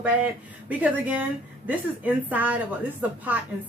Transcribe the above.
Bad because again, this is inside of a, this is a pot.